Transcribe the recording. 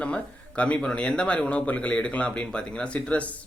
நம்ம கம்மி பண்ணணும். எந்த மாதிரி உணவுப் பொருட்களை எடுக்கலாம் அப்படின்னு பார்த்தீங்கன்னா, சிட்ரஸ்